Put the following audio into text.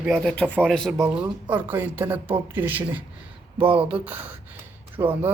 Bir adet de faresi bağladım. Arka internet port girişini bağladık. Şu anda.